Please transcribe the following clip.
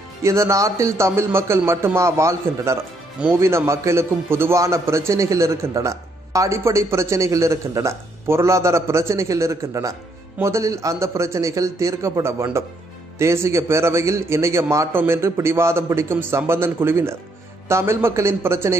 இந்த நாட்டில் தமிழ் மக்கள் மட்டுமா வாழ்கின்றனர்? மூவின மக்களுக்கும் பொதுவான பிரச்சனைகள் இருக்கின்றன, அடிப்படை பிரச்சனைகள் இருக்கின்றன, பொருளாதார பிரச்சனைகள் இருக்கின்றன. முதலில் அந்த பிரச்சனைகள் தீர்க்கப்பட வேண்டும். தேசிய பேரவையில் இணைய மாட்டோம் என்று பிடிவாதம் பிடிக்கும் சம்பந்தன் குழுவினர் தமிழ் மக்களின் பிரச்சனை.